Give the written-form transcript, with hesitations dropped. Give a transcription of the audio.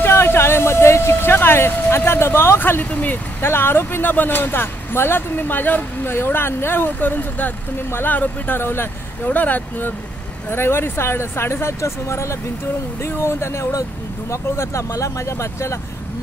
शाळेमध्ये शिक्षक आहे आणि त्या दबावाखाली तुम्ही त्याला आरोपींना बनवता. मला तुम्ही माझ्यावर एवढा अन्याय करून सुद्धा तुम्ही मला आरोपी ठरवलाय. एवढं रविवारी 7:30च्या सुमाराला भिंतीवरून उडी होऊन त्याने एवढं धुमाकूळ घातला. मला माझ्या बादशाला.